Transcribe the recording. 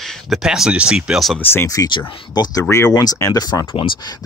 The passenger seat belts are the same feature, both the rear ones and the front ones.